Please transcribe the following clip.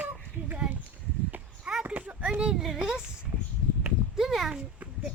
Çok güzel. Herkese öneririz. Değil mi yani?